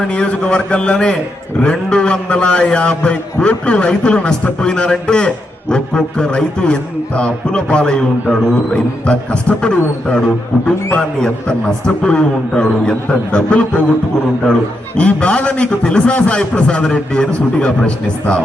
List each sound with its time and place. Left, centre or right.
0.0 s a man's voice: centre
14.9 s a man's voice: centre